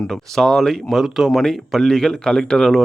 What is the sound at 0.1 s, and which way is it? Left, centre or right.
Speech, centre.